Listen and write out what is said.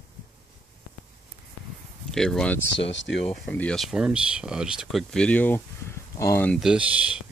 Hey everyone, it's Steel from the S Forums. Just a quick video on this.